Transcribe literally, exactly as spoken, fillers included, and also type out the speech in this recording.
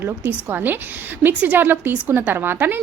తీసుకోవాలి. మిక్సీ జార్లోకి తీసుకున్న తర్వాత నేను